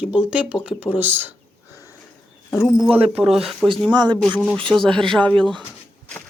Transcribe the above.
Болти, поки порозрубували, познімали, бо ж воно все загержавіло.